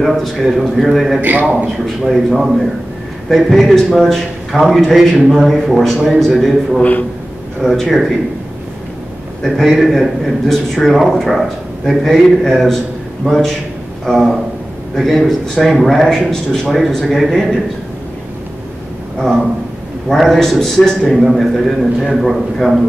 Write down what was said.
Up the schedules, and here they had columns for slaves on there. They paid as much commutation money for slaves as they did for Cherokee. They paid, and this was true in all the tribes, they paid as much, they gave us the same rations to slaves as they gave to Indians. Why are they subsisting them if they didn't intend for them to come to